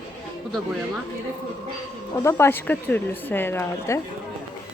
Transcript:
Bu da boyama. O da başka türlüsü herhalde.